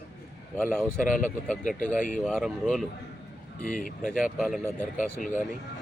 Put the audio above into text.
వాళ్ళ అవసరాలకు తగ్గట్టుగా ఈ వారం రోజులు ఈ ప్రజాపాలన దరఖాస్తులు కానీ.